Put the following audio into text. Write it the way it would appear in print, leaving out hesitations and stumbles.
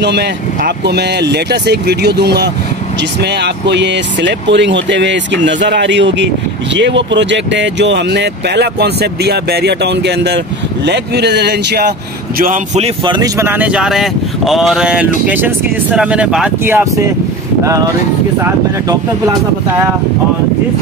दिनों में आपको मैं लेटेस्ट एक वीडियो दूंगा जिसमें आपको ये स्लैब पोरिंग होते हुए इसकी नज़र आ रही होगी। ये वो प्रोजेक्ट है जो हमने पहला कॉन्सेप्ट दिया बहरिया टाउन के अंदर, lake view residencia, जो हम फुली फर्निश बनाने जा रहे हैं। और लोकेशंस की जिस तरह मैंने बात की आपसे, और इसके साथ मैंने डॉक्टर प्लाजा बताया, और जिस